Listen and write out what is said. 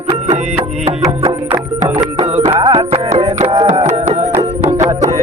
বন্ধু ঘাটে নাই, ঘাটে।